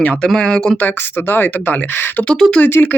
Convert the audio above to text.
Мінятиме контекст, да, і так далі. Тобто тут тільки.